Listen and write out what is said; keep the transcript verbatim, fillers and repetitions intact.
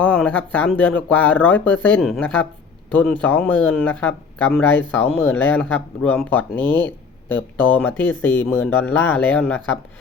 องนะครับ สาม เดือนกว่าร้อยเปอร์เซ็นต์นะครับ ทุน สองหมื่นนะครับกำไร สองหมื่น แล้วนะครับ รวมพอร์ตนี้เติบโตมาที่ สี่หมื่น ดอลลาร์แล้วนะครับ